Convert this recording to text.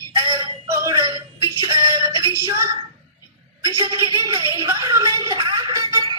Or we should clean the environment and.